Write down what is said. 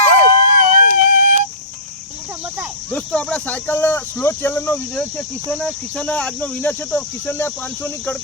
દોસ્તો, આપણા cycle slow ચેલેન્જનો winner છે કિશન. કિશન આજનો વિનર છે, તો કિશનને 500ની.